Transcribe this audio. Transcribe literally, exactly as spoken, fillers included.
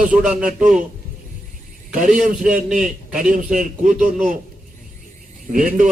చూడన్నట్టు కడియం శ్రీహరిని, కడియం శ్రీహరి కూతుర్ను రెండు.